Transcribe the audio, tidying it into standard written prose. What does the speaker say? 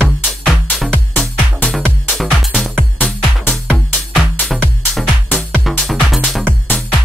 (no speech)